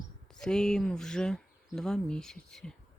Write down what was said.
Це їм вже 2 місяці.